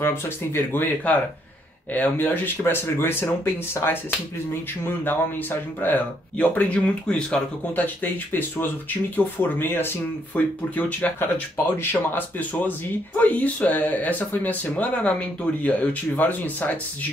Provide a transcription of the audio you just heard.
For uma pessoa que você tem vergonha, cara, o melhor jeito de quebrar essa vergonha é você não pensar, é você simplesmente mandar uma mensagem pra ela. E eu aprendi muito com isso, cara, que eu contatei de pessoas, o time que eu formei, assim, foi porque eu tive a cara de pau de chamar as pessoas e foi isso, essa foi minha semana na mentoria. Eu tive vários insights de